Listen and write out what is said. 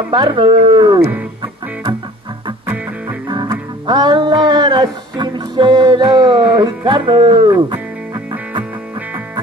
אמרנו על אנשים שלא הכרנו.